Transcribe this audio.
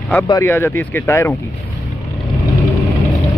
अब बारी आ जाती है इसके टायरों की।